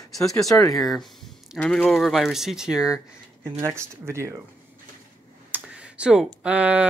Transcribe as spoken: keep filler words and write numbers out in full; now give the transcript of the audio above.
So let's get started here. I'm gonna go over my receipt here in the next video. So, uh,